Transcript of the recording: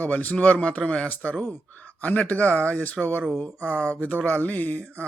వలిసిన వారు మాత్రమే వేస్తారు అన్నట్టుగా యేసుప్రభు వారు ఆ విధవరాల్ని.